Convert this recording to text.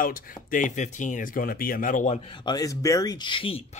Day 15 is going to be a metal one. It's very cheap.